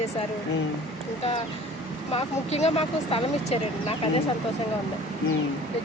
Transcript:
చేశారు. ఇంకా మాకు ముఖ్యంగా మాకు స్థలం ఇచ్చారండి. నాకు అదే సంతోషంగా ఉంది.